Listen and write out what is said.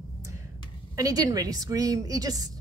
And he didn't really scream, he just